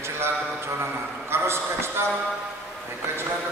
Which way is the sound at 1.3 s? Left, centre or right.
Right.